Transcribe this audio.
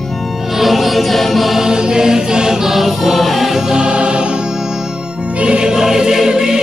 Love them and live them out forever. Day by day we